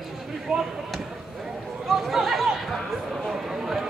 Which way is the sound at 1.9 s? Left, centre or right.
Centre.